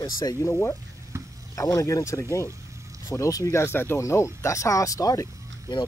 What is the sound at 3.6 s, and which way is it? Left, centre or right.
Speech, left.